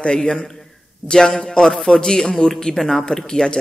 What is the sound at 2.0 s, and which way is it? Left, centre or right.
Speech, centre.